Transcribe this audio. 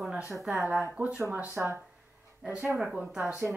Täällä kutsumassa seurakuntaa sinne.